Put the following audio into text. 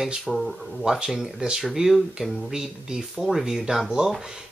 Thanks for watching this review. You can read the full review down below.